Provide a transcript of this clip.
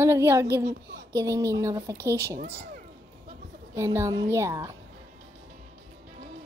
None of you are giving me notifications. And yeah.